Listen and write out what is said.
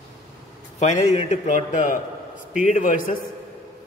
Finally, you need to plot the speed versus